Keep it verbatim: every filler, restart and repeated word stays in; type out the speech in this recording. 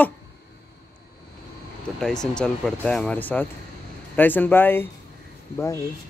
तो टाइसन चल पड़ता है हमारे साथ। Tyson bye bye.